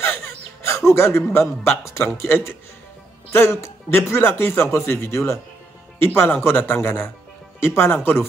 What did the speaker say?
Regarde lui, bac tranquille. Depuis là qu'il fait encore ces vidéos-là, il parle encore d'Atangana. Il parle encore de